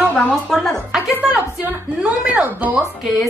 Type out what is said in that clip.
Vamos por la 2. Aquí está la opción número 2, que